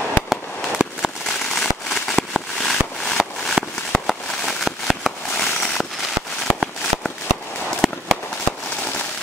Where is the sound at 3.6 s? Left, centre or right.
Centre.